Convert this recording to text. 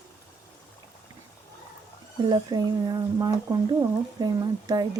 ಎಲ್ಲ ಫ್ರೈ ಮಾಡಿಕೊಂಡು ಫ್ರೈ ಮಾಡ್ತಾಯಿದ್ದೀನಿ.